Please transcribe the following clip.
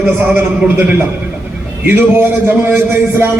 സാധനം കൊടുത്തിട്ടില്ല. ഇതുപോലെ ജമാഅത്തെ ഇസ്ലാമി.